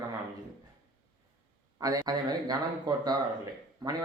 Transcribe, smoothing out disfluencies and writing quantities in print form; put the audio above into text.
அமைஞ்சுது. அதே மாதிரி கணம் கோட்டார் அவர்களே.